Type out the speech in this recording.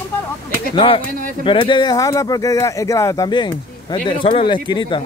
Es que no, bueno ese pero es de dejarla porque es grave también. Sí. Solo en la esquinita.